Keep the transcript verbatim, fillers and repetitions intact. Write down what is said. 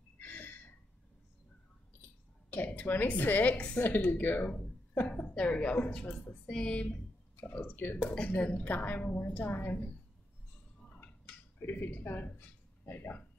Okay, twenty-six. There you go. There we go, which was the same. That was good. That was And then thigh one more time. Put your feet together. There you go.